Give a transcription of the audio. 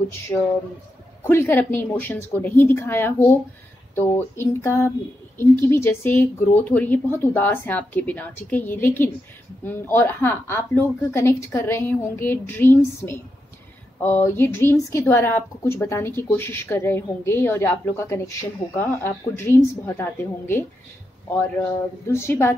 कुछ खुलकर अपने इमोशंस को नहीं दिखाया हो, तो इनकी भी जैसे ग्रोथ हो रही है, बहुत उदास है आपके बिना, ठीक है ये। लेकिन और हाँ, आप लोग कनेक्ट कर रहे होंगे ड्रीम्स में, ये ड्रीम्स के द्वारा आपको कुछ बताने की कोशिश कर रहे होंगे और आप लोग का कनेक्शन होगा, आपको ड्रीम्स बहुत आते होंगे। और दूसरी बात।